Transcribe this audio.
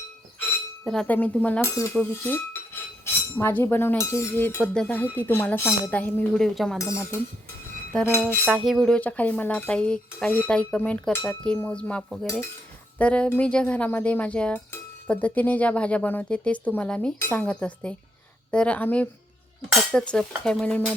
तर आता मी तुम्हाला फुलकोबीची माझी बनवण्याची जी पद्धत आहे ती तुम्हाला सांगत आहे मी व्हिडिओच्या माध्यमातून. तर काही व्हिडिओच्या खाली मला काही ताई कमेंट करतात की मोजमाप वगैरे. तर मी ज्या घरामध्ये माझ्या पद्धतीने ज्या भाज्या बनवते तेच तुम्हाला मी सांगत असते. तर आम्ही फक्तच फॅमिलीमध्ये.